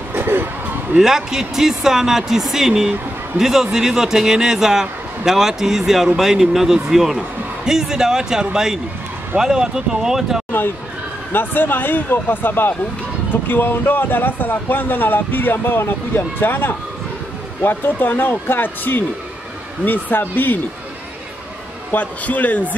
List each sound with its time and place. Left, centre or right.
0.1 s a sound: right
1.0 s a man's voice: centre
11.3 s a man's voice: left
21.9 s a man's voice: left